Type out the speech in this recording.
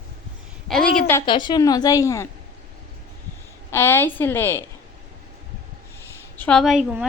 এদিকে তাকা, শোনো যাই। হ্যাঁ, এই ছেলে, সবাই ঘুমায়।